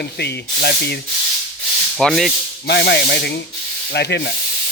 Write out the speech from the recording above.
14,000รายปี ผ่อนอีก ไม่หมายถึงลายเส้นอะ